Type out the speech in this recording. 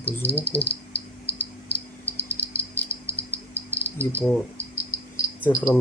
По звуку і по цифрам.